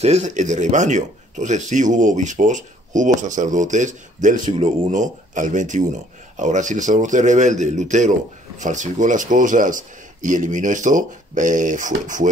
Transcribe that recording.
Es de rebaño. Entonces sí hubo obispos, hubo sacerdotes del siglo I al XXI. Ahora, si el sacerdote rebelde, Lutero, falsificó las cosas y eliminó esto, fue